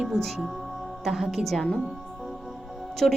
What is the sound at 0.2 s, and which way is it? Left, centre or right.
Speech, centre.